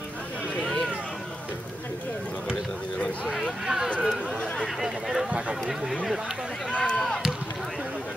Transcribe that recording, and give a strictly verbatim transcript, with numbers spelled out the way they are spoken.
La boleta tiene el banco.